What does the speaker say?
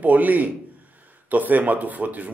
Πολύ το θέμα του φωτισμού.